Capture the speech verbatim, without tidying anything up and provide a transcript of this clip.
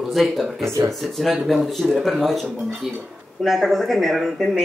Rosetta, perché se, se, se noi dobbiamo decidere per noi c'è un buon motivo. Un'altra cosa che mi era venuta in mente.